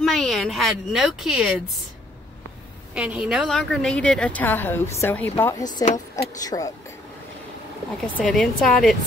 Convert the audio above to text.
Man had no kids and he no longer needed a Tahoe, so he bought himself a truck. Like I said, inside it's